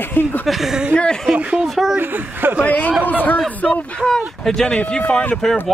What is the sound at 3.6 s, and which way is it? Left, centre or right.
Speech, centre.